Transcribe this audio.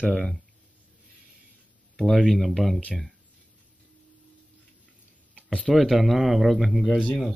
Это половина банки. А стоит она в разных магазинах.